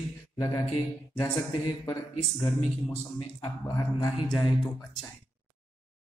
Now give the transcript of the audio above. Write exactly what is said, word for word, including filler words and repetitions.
लगा के जा सकते हैं, पर इस गर्मी के मौसम में आप बाहर ना ही जाए तो अच्छा है।